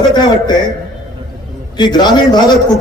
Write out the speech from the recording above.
काय वाटतंय की ग्रामीण भागात.